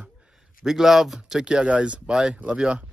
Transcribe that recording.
Big love. Take care, guys. Bye. Love you.